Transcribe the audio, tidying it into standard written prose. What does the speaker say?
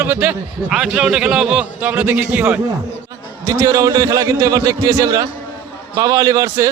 মধ্যে আরেকটা রাউন্ডে খেলা হবো, তো আমরা দেখি কি হয়। দ্বিতীয় রাউন্ডের খেলা কিন্তু এবার দেখতে এসেছি আমরা, বাবা আলী ভার্সেস।